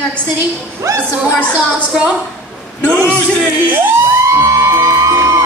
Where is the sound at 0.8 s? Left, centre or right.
Right.